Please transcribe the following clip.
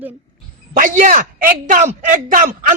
ভাইয়া একদম একদম।